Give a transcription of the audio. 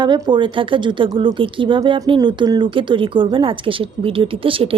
পরে থাকা জুতাগুলোকে কিভাবে আপনি নতুন লুকে তৈরি করবেন, আজকে সে ভিডিওটিতে সেটাই।